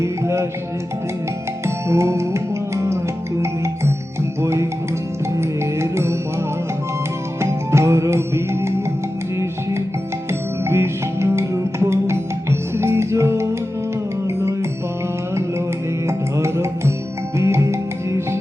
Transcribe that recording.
কৈলাসেতে ও মা তুমি বৈকুণ্ঠের মা। ধর বিরিঞ্চি শিব বিষ্ণুরূপ সৃজনালয় পালনে, ধর বিরিঞ্চি।